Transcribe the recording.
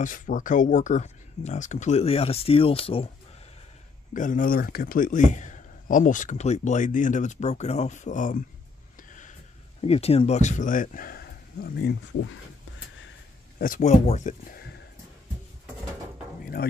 For a co-worker. I was completely out of steel, so got another completely, almost complete blade. The end of it's broken off. I give 10 bucks for that. I mean, that's well worth it. I mean, I'll